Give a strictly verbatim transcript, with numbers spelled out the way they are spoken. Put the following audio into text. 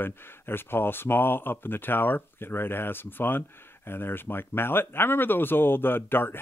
And there's Paul Small up in the tower, getting ready to have some fun. And there's Mike Mallett. I remember those old uh, dart.